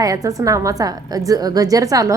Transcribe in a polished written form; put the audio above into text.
रायाचाच नामाचा गजर चालू.